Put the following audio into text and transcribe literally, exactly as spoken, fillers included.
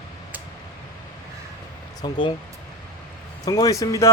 성공. 성공했습니다.